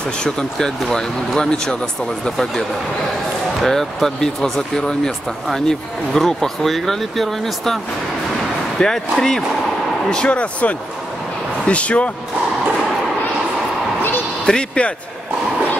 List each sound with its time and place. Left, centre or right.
0.2 s speech: centre
3.6 s speech: centre
10.0 s speech: left
14.4 s speech: centre